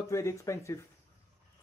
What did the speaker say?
Very expensive.